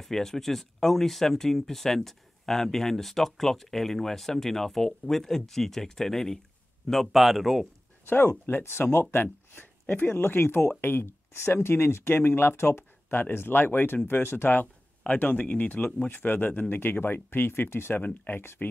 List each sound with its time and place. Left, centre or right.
0.0 s speech: centre
8.0 s speech: left
9.1 s speech: left
10.1 s speech: left
10.7 s speech: left
13.3 s speech: left
15.0 s speech: left
16.1 s speech: left
18.0 s speech: left